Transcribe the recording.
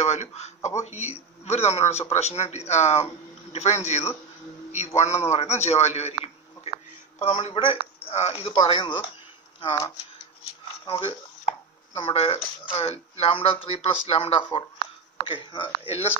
Value. അപ്പോൾ ഈ ഇവർ തമ്മിലുള്ള സെപ്പറേഷനെ ഡിഫൈൻ ചെയ്യുന്നത് ഈ 1 എന്ന് പറയുന്ന ജെ വാല്യൂ ആയിരിക്കും. ഓക്കെ, അപ്പോൾ നമ്മളിവിടെ ഇത് പറയുന്നത് നമുക്ക് നമ്മുടെ lambda 3 plus lambda 4, okay, LS.